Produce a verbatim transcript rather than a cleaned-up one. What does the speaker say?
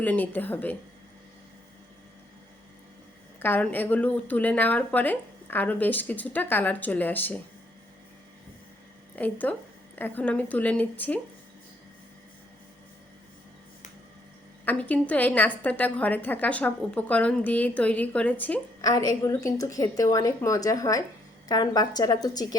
তুলে নিতে হবে, কারণ এগুলো তুলে নেওয়ার পরে আরও বেশ কিছুটা কালার চলে আসে। এই তো এখন আমি তুলে নিচ্ছি। আমি কিন্তু এই নাস্তাটা ঘরে থাকা সব উপকরণ দিয়ে তৈরি করেছি, আর এগুলো কিন্তু খেতেও অনেক মজা হয়, কারণ বাচ্চারা তো চিকেন।